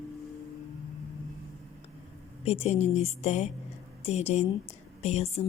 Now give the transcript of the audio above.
Bedeninizde derin, beyazımsı.